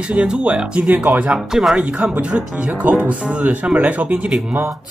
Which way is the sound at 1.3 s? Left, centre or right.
Centre.